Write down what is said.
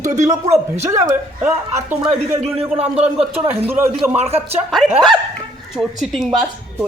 দিলে পুরো ভেসে যাবে। হ্যাঁ, আর তোমরা এদিকে এগুলো নিয়ে কোনো আন্দোলন করছো না, হিন্দুরা ওইদিকে মার খাচ্ছে। আরে চোর চিটিং বাজ।